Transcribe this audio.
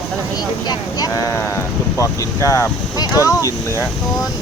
คุณปอกินกล้าม คุณต้นกินเนื้อ ต้น